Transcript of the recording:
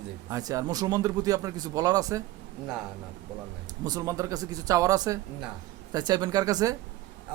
আচ্ছা, আর মুসলমানদের প্রতি আপনার কিছু বলার আছে? না না, বলার নাই। মুসলমানদের কাছে কিছু চাওয়ার আছে? না। তাই চাইবেন কার কাছে?